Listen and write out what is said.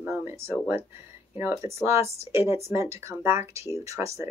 Moment. So what, you know, if it's lost and it's meant to come back to you, trust that.